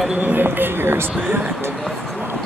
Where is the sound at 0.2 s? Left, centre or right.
Right.